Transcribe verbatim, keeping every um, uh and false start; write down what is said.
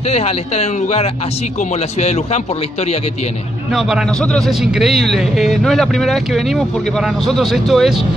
Ustedes al estar en un lugar así como la ciudad de Luján, por la historia que tiene. No, para nosotros es increíble. Eh, no es la primera vez que venimos porque para nosotros esto es